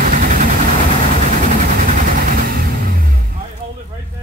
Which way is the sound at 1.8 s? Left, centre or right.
Right.